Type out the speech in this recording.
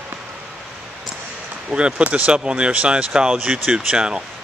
We're going to put this up on the Ursinus College YouTube channel.